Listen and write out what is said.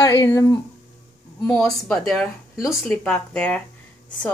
Are in moss, but they're loosely packed there. So